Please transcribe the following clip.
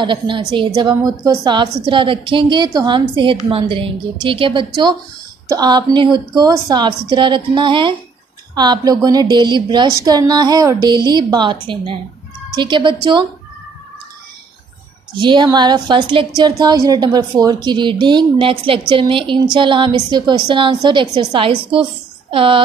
रखना चाहिए। जब हम खुद को साफ़ सुथरा रखेंगे तो हम सेहतमंद रहेंगे। ठीक है बच्चों, तो आपने खुद को साफ़ सुथरा रखना है, आप लोगों ने डेली ब्रश करना है और डेली बाथ लेना है। ठीक है बच्चों, ये हमारा फर्स्ट लेक्चर था यूनिट नंबर 4 की reading. Next lecture में इंशाल्लाह हम इसके question answer exercise को।